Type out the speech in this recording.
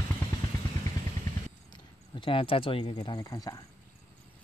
我现在再做一个给大家看一下。